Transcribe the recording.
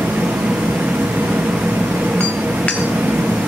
(no speech)